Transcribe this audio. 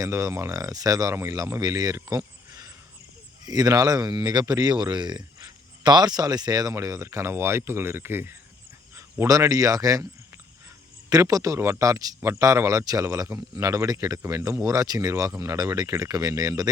எந்த விதமான சேதாரமும் இல்லாமல் வெளியே இருக்கும். இதனால் மிகப்பெரிய ஒரு தார் சாலை சேதமடைவதற்கான வாய்ப்புகள் இருக்குது. உடனடியாக திருப்பத்தூர் வட்டார வளர்ச்சி அலுவலகம் நடவடிக்கை எடுக்க வேண்டும், ஊராட்சி நிர்வாகம் நடவடிக்கை எடுக்க வேண்டும் என்பதை.